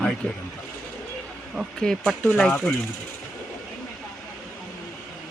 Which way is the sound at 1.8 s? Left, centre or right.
Centre.